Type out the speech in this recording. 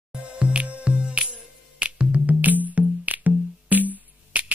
(no speech)